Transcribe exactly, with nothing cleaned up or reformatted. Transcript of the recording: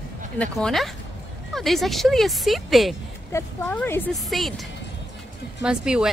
In the corner? Oh, there's actually a seed there. That flower is a seed. Must be wet.